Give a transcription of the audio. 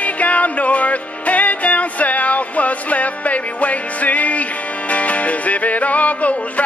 Out north, head down south, what's left, baby, wait and see. 'Cause if it all goes right.